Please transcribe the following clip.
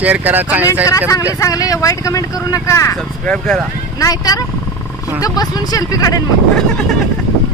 Share करा, चांगले comment करा चांगले चांगले, वाईट कमेंट करू नका. सबस्क्राईब करा. नाहीतर इथं बसून सेल्फी काढेन मग.